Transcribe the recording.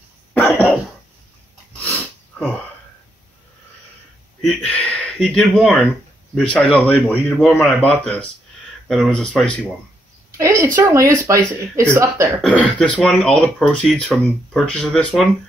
Oh. He did warn, besides on the label, he did warn when I bought this that it was a spicy one. It certainly is spicy. It's up there. This one, all the proceeds from purchase of this one